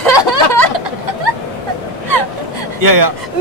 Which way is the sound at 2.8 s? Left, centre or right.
Right.